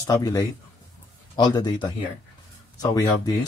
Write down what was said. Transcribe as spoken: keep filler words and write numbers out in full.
Tabulate all the data here. So we have this.